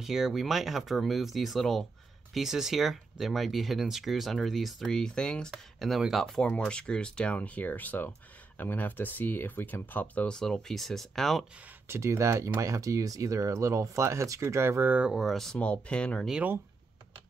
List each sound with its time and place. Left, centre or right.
0.0 s speech: centre
5.5 s speech: centre
11.9 s speech: right
14.9 s speech: centre
15.1 s speech: centre